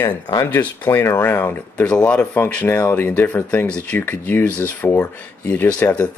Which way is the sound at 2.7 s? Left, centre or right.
Left.